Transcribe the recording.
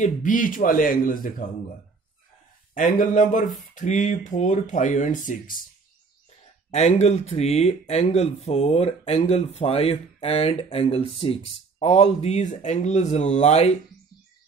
बीच वाले angles दिखाऊंगा। Angle number 3, 4, 5 and 6, angle 3, angle 4, angle 5 and angle 6. All these angles lie।